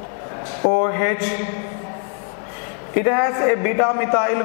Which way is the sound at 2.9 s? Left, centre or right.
Centre.